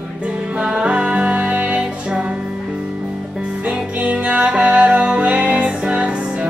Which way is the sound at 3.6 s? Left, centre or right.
Right.